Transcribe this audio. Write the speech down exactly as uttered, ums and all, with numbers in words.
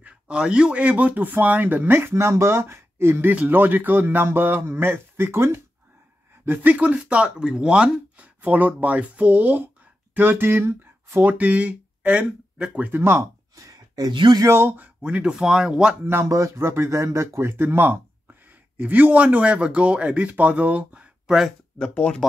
Are you able to find the next number in this logical number math sequence? The sequence starts with one, followed by four, thirteen, forty, and the question mark. As usual, we need to find what numbers represent the question mark. If you want to have a go at this puzzle, press the pause button.